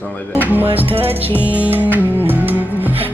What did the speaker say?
Something like that. Much touching.